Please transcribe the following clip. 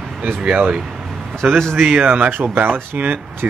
It is reality. So this is the actual ballast unit to